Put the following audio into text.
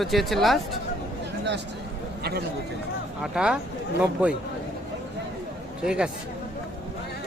চেয়েছে লাস্ট? 98। 98। ঠিক আছে।